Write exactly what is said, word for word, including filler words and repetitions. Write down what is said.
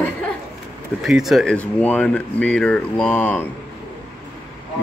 The pizza is one meter long.